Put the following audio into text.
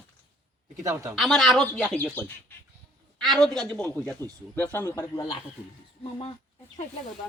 কিতা করতাম? আমার আড়ত গিয়া খেয়ে কই। আড়ত গিয়া যে বন্ধ কইরা থইছো। ব্যবসা নই পারে পুরা লাটও তুলি দিছো। মামা, এক সাইড লাগাবা।